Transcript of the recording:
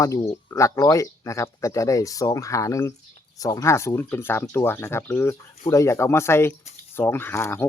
อยู่หลักร้อยนะครับ ก็จะได้251 250เป็น 3 ตัวนะครับ หรือผู้ใดอยากเอามาใส่256